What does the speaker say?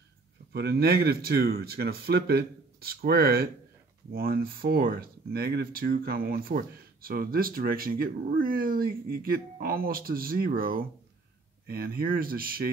If I put a negative 2, it's going to flip it, square it, 1/4, negative 2 comma 1/4. So this direction, you get almost to 0. And here's the shape.